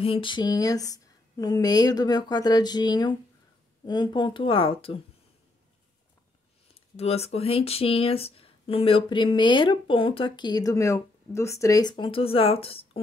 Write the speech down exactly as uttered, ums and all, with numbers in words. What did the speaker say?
Correntinhas no meio do meu quadradinho, um ponto alto. Duas correntinhas no meu primeiro ponto aqui do meu, dos três pontos altos,